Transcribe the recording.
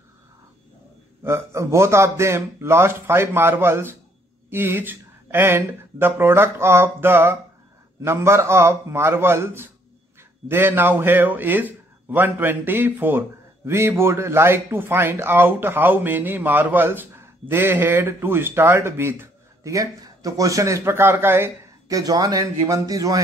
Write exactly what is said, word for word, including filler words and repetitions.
Uh, both of them lost five marbles each and the product of the number of marbles they now have is one twenty-four. We would like to find out how many marbles they had to start with. ठीक है, तो question इस प्रकार का है कि John and जीवंती जो है।